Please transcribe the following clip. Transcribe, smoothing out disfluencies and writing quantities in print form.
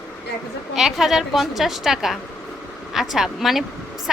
1050 টাকা। আচ্ছা, মানে।